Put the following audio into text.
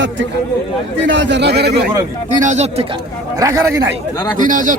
টাকা 3000 রাখারাখি নাই, 3000 টাকা রাখারাখি নাই, 3000।